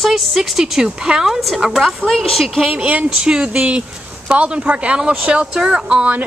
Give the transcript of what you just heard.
62 pounds, roughly. She came into the Baldwin Park Animal Shelter on